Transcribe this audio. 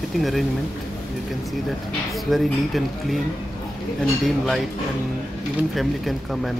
Sitting arrangement, you can see that it's very neat and clean and dim light, and even family can come and